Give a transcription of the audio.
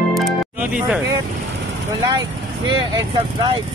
TV, sir. Forget to like, share, and subscribe.